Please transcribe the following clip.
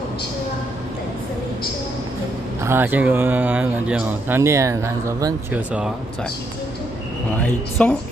啊，现在3点30分，就是在台中。